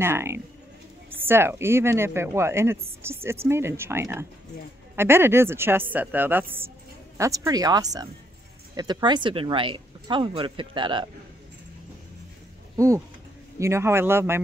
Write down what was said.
So even if it was, and it's made in China. Yeah. I bet it is a chess set though. That's pretty awesome. If the price had been right, I probably would have picked that up. Ooh, you know how I love my